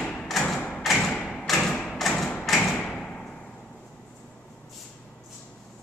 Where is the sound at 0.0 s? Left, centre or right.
Centre.